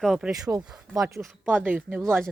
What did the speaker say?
Прийшов, бачу, що падають, не влазять.